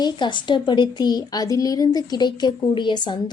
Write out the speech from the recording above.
கஷ்டப்படுத்தி அதிலிருந்து கிடைக்கக்கூடிய.